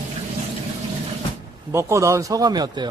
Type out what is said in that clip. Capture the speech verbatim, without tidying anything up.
먹고 나온 소감이 어때요?